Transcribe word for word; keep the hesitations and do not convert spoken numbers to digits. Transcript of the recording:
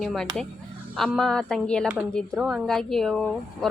ಮಾಡಿದೆ. ಅಮ್ಮ ತಂಗಿ ಎಲ್ಲ ಬಂದಿದ್ದರು, ಹಂಗಾಗಿ.